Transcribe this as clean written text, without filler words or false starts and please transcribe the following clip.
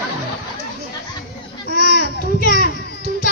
हा, तुमचा.